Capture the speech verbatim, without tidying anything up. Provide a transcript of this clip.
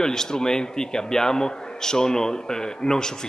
Gli strumenti che abbiamo sono eh, non sufficienti.